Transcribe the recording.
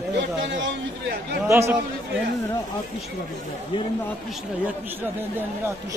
Nasıl? 50 lira, 60 lira bizde. Yerinde 60 lira, 70 lira, bende 50 lira, 60.